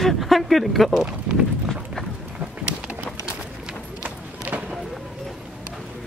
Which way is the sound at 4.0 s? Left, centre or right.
Right.